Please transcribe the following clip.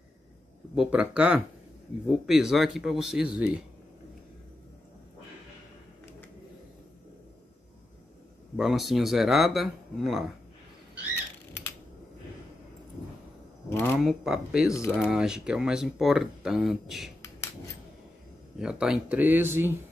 Vou pra cá e vou pesar aqui para vocês verem. Balancinha zerada, vamos lá. Vamos para pesagem, que é o mais importante. Já tá em 13.